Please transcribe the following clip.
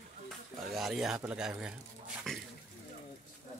और गाड़ी यहाँ पे लगाए हुए हैं।